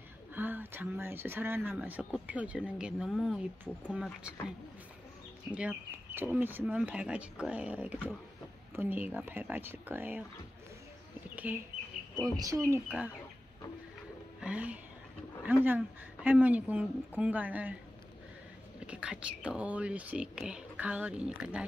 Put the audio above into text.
아, 장마에서 살아남아서 꽃 피워주는 게 너무 이쁘고 고맙죠. 이제 조금 있으면 밝아질 거예요. 여기도 분위기가 밝아질 거예요. 이렇게 또 치우니까 아이, 항상 할머니 공간을 이렇게 같이 또 어울릴 수 있게 가을이니까.